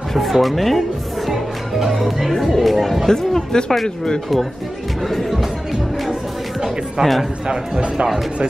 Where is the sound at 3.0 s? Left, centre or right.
Centre.